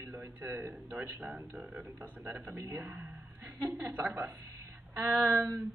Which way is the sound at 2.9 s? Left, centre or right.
Centre.